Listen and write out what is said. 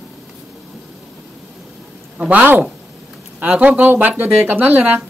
เอาบ่าว ของเขาบัตรอยู่ที่กำนันเลยนะ